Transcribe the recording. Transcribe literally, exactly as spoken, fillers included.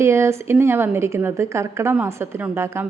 Yes, ഇന്ന് ഞാൻ വന്നിരിക്കുന്നത് കർക്കിടക മാസത്തിനുണ്ടാക്കാൻ.